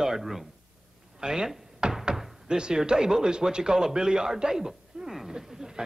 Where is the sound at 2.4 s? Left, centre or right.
Right.